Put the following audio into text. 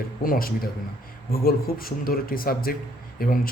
কোনো অসুবিধা হবে না। ভূগোল খুব সুন্দর একটি সাবজেক্ট এবং।